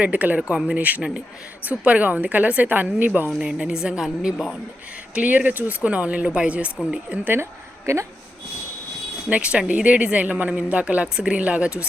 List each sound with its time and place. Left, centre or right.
0.0 s speech: right
3.3 s speech: centre
5.1 s speech: right
7.9 s speech: right
9.3 s speech: centre